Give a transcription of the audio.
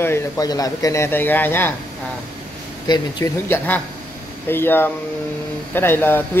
Quay trở lại với kênh Taiga nha. Kênh mình chuyên hướng dẫn ha. Thì cái này là.